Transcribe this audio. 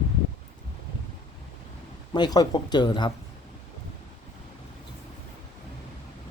ไม่ค่อยพบเจอนะครับ